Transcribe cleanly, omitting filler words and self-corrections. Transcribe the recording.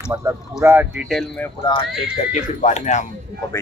मतलब पूरा डिटेल में पूरा चेक करके फिर बाद में हम उनको।